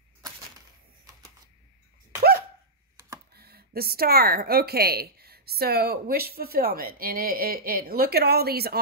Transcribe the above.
The star. Okay. So wish fulfillment. And it look at all these.